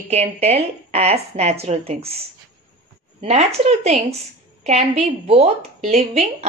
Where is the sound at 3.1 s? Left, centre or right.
Right.